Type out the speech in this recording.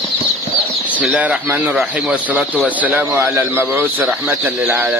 بسم الله الرحمن الرحيم، والصلاة والسلام على المبعوث رحمة للعالمين.